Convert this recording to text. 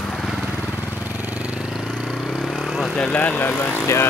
Cross jalan laluan sedia.